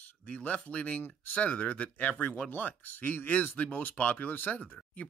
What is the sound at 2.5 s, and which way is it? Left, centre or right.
Speech, left.